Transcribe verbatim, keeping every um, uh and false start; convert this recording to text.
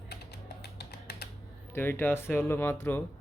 তো এটা আছে হলো মাত্র।